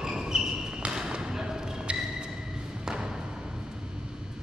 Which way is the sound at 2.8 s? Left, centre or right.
Centre.